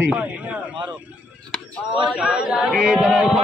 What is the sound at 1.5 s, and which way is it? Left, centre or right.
Speech, centre.